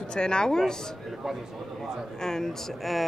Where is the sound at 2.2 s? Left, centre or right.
Centre.